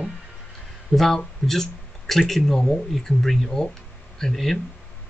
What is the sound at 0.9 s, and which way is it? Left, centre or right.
Speech, centre.